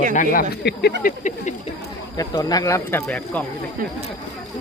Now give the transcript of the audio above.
นางรำ จะตนนางรำแต่แบกกล้องอยู่เลย